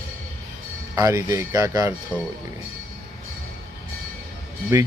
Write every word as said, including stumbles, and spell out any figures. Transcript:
આ રીતે એકાકાર થવો જોઈએ. બીજું.